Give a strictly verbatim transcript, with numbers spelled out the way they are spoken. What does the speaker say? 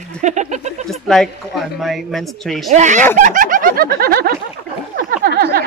Just like on my menstruation.